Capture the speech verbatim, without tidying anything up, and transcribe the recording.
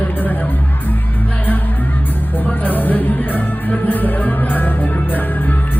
ลงได้ไหมครับ ได้ครับ ผมมั่นใจว่าเพลงนี้เนี่ยเป็นเพลงเอกลักษณ์มากๆของผมเหมือนกัน